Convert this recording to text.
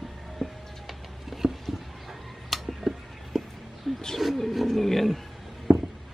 So, ano yan?